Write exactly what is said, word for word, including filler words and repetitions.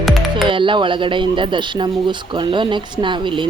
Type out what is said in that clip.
So ಎಲ್ಲ ಒಳಗಡೆಯಿಂದ ದರ್ಶನ ಮುಗಿಸ್ಕೊಂಡು ನೆಕ್ಸ್ಟ್ ನಾವಿಲ್ಲಿ.